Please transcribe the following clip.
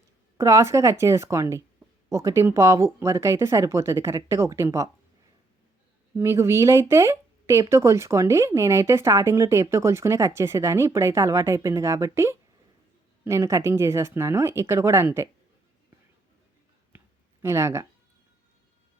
క్రాస్గా కట్ చేసుకోండి. 1.25 వరకు అయితే సరిపోతుంది, కరెక్ట్గా 1.25. మీకు వీలైతే టేప్తో కొలుచుకోండి. నేనైతే స్టార్టింగ్లో టేప్తో కొలుచుకునే కట్ చేసేదాన్ని, ఇప్పుడైతే అలవాటు అయిపోయింది కాబట్టి నేను కటింగ్ చేసేస్తున్నాను. ఇక్కడ కూడా అంతే, ఇలాగా.